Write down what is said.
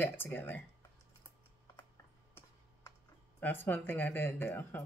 That together. That's one thing I didn't do.